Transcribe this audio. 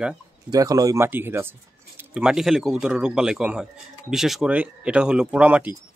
কিন্তু এখন ওই মাটি খেতে আছে। তো মাটি খেলে কবুতরের রোগবালাই কম হয়। বিশেষ করে এটা হলো পোড়া মাটি।